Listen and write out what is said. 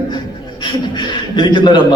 ഇരിക്കുന്നൊരമ്മ.